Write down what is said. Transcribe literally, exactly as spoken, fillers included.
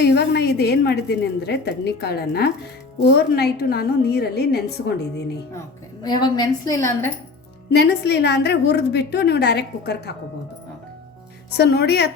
ಇವಾಗ ನಾ ಇದು ಏನು ಮಾಡಿದ್ದೀನಿ ಅಂದರೆ, ತಡ್ನಿ ಕಾಳನ್ನು ಓವರ್ ನೈಟು ನಾನು ನೀರಲ್ಲಿ ನೆನೆಸ್ಕೊಂಡಿದ್ದೀನಿ. ಓಕೆ, ಯಾವಾಗ ನೆನೆಸ್ಲಿಲ್ಲ ಅಂದ್ರೆ? ನೆನೆಸ್ಲಿಲ್ಲ ಅಂದರೆ ಹುರಿದ್ಬಿಟ್ಟು ನೀವು ಡೈರೆಕ್ಟ್ ಕುಕ್ಕರ್ಗೆ ಹಾಕೋಬೋದು. ಓಕೆ. ಸೊ ನೋಡಿ.